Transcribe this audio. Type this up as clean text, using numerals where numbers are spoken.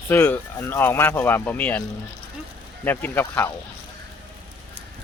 ซื้ออันออกมาเพราะว่าบ่มีอัน แนวกินกับข้าว